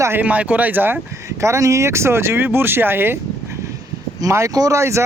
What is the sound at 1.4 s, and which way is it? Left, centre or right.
Speech, right.